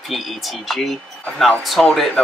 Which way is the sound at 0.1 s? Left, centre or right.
Centre.